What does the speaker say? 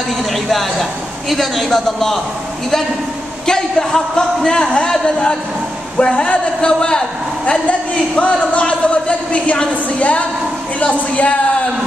العبادة. إذا عباد الله، إذا كيف حققنا هذا الأجر وهذا الثواب الذي قال الله عز وجل به عن الصيام؟ إلى الصيام.